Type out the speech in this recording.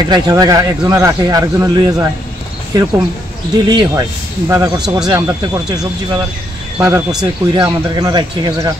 রাখা জায়গা একজনে রাখে, আরেকজনে লইয়ে যায়, এরকম ডেলি হয়। বাজার করছে করছে, আমরা করছে, সবজি বাজার বাজার করছে কইরা আমাদের কেন রাখিয়ে গেছে।